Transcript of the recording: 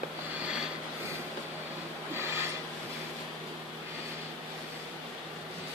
(no speech)